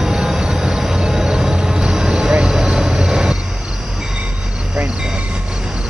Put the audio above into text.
Train passing. Train passing.